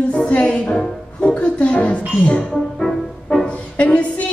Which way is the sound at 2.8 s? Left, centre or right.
Centre.